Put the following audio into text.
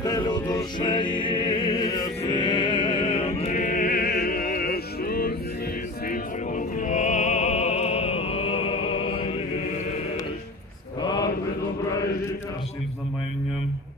Душе истины, що всіх прибавляєш, скарби добра і життя. Страшним знамення.